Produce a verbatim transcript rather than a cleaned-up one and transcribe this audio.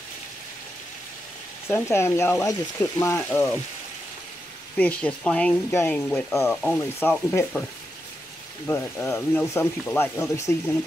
Sometimes, y'all, I just cook my uh, fish just plain Jane with uh, only salt and pepper. But, uh, you know, some people like other seasoning.